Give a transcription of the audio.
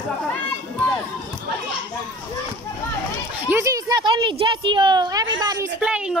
You see, it's not only Jesse, oh, everybody is playing.